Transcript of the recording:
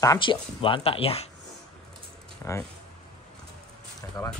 8 triệu bán tại nhà. Đấy. Đây các bác.